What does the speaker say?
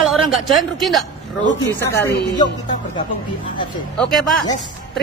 Kalau orang nggak join rugi nggak? Rugi sekali. Yuk kita bergabung di AFC. Oke, Pak. Yes.